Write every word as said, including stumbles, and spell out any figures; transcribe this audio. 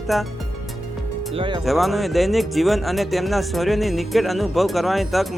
જવાનોને દૈનિક જીવન અને તેમના શૌર્યની નિકટ અનુભવ કરવાની તક.